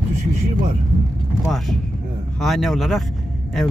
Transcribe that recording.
300 kişi var. Var. He. Hane olarak.